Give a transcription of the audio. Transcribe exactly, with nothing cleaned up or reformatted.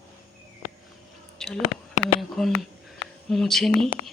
চলো আমি এখন মুছে নিই।